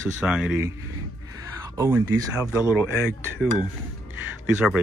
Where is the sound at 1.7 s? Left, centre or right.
Centre.